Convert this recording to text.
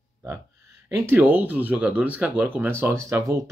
Tá? Entre outros jogadores que agora começam a estar voltando.